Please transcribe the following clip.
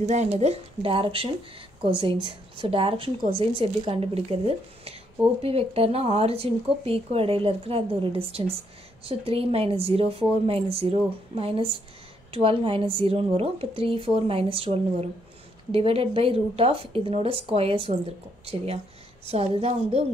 இதுதான் என்னது? Direction cosines. So direction cosines எப்படி கண்டுபிடிக்கிறது? ஓபி வெக்டர்னா ஆரிஜினுக்கும் பீக்கும் இடையில இருக்கிற அந்த ஒரு distance. So 3 minus 0, 4 minus 0, minus 12 minus 0ன்னு வரும். இப்போ 3 4 மைனஸ் 12னு வரும். Divided by root of இதனோட ஸ்கொயர்ஸ் வந்திருக்கும், சரியா? ஸோ அதுதான் வந்து.